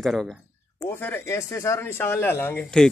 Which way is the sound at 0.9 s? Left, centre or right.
Left.